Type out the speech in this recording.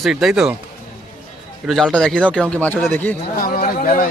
Seat, তাই তো? একটু জালটা দেখিয়ে দাও, কিরকম কি মাছ হচ্ছে দেখি।